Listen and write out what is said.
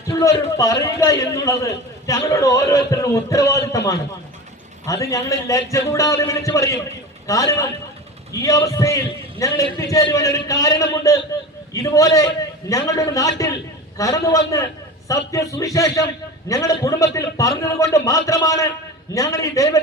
മറ്റുള്ളവർ പറയുക എന്നുള്ളത് ഞങ്ങളുടെ ഓരോരുത്തരുടെ ഉത്തരവാദിത്തമാണ്. അത് ഞങ്ങൾ ലജ്ജ കൂടാതെ വിളിച്ചു പറയും. കാരണം ഈ അവസ്ഥയിൽ ഞങ്ങൾ എത്തിച്ചേരുവാൻ ഒരു കാരണമുണ്ട്. ഇതുപോലെ ഞങ്ങളുടെ നാട്ടിൽ കടന്നു വന്ന് സത്യസുവിശേഷം ഞങ്ങളുടെ കുടുംബത്തിൽ പറഞ്ഞത് കൊണ്ട് മാത്രമാണ് ഞങ്ങൾ ഈ ദൈവ.